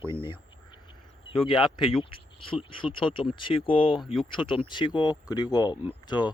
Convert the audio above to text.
있네요. 여기 앞에 수초 좀 치고 육초 좀 치고 그리고 저.